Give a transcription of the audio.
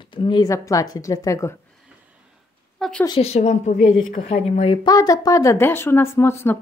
Mniej zapłacić, dlatego. No cóż jeszcze wam powiedzieć, kochani moi, pada, pada, deszcz u nas mocno.